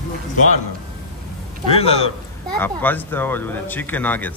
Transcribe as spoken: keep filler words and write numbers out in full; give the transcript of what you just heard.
Stvarno? Vidim da je dobro. A pazite ovo, ljudi, chicken nuggets.